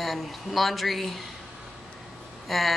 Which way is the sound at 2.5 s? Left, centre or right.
Centre.